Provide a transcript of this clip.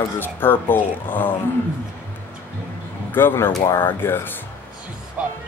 This purple governor wire, I guess.